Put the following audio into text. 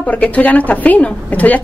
Porque esto ya no está fino, esto ya